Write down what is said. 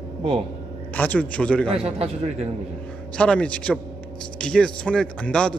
뭐 다 조절이 가능한 다 조절이 되는 거죠. 사람이 직접 기계 손에 안 닿아도.